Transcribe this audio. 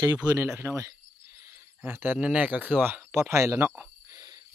ຈະຢູ່ພື້ນນີ້ແຫຼະພີ່ນ້ອງເອີຍ. ແຕ່ແນ່ໆກໍຄືວ່າປອດໄພແລ້ວເນາະ.